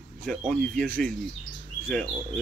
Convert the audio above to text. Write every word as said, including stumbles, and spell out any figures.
Że oni wierzyli, że